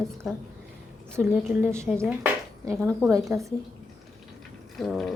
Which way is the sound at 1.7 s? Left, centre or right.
Centre.